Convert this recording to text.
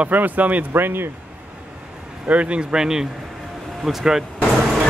My friend was telling me it's brand new. Everything's brand new. Looks great.